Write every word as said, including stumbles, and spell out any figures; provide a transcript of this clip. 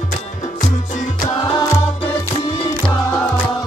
Chuchita.